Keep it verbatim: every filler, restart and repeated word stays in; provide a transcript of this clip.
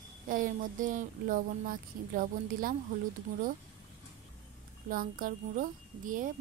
এর মধ্যে লবণ মাখি, লবণ দিলাম, হলুদ গুঁড়ো, লঙ্কার গুঁড়ো দিয়ে।